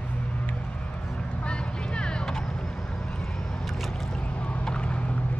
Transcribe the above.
But you know.